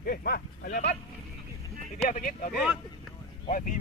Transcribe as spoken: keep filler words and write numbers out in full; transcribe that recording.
เคมาไปเลยบัส ทีเดียวตะกี้โอเค ปล่อยตี